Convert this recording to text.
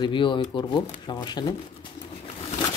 Review আমি করব, সমস্যা নেই।